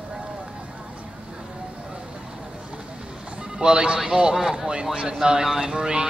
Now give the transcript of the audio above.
Well, it's 4.93.